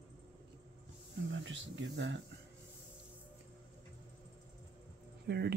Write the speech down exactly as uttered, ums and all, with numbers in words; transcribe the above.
And I'll just give that thirty.